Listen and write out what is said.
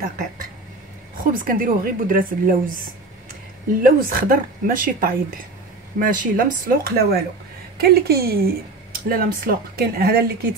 دقيق. خبز كنديروه غير بودره اللوز، اللوز خضر ماشي طايب، ماشي لا مسلوق لا والو. كاين اللي لا مسلوق، كاين هذا اللي.